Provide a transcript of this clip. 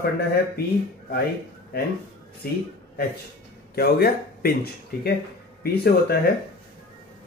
फंडा है PINCH, क्या हो गया? पिंच, ठीक है। P से होता है।